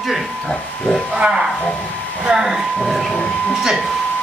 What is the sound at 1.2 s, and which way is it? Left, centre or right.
Speech, centre.